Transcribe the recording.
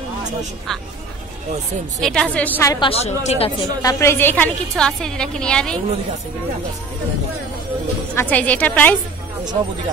এটা আছে 550, ঠিক আছে। তারপরে এই যে এখানে কিছু আছে, এই যে দেখেন ইয়ারিং। আচ্ছা, এই যে এটার প্রাইস? সব।